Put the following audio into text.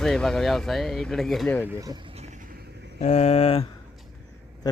हे बघा व्यवसाय इकडे गेले होते. तर.